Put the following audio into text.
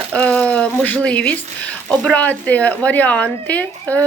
Можливість обрати варіанти.